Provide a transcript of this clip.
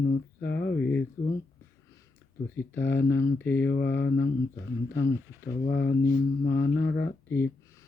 saddamanussāvesuṃ. Tusitānaṃ devānaṃ saddaṃ sutvā nimmānaratī